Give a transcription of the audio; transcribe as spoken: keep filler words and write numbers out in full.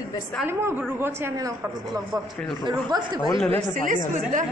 البرس، علموها بالرباط يعني لو هتتلخبطوا. فين الرباط؟ الرباط تبقى هو اللي لافف عليها البرس الأسود ده.